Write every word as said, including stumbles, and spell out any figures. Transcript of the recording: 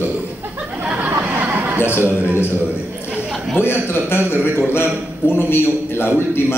Daré. Ya se la daré, ya se la daré. Voy a tratar de recordar uno mío en la última.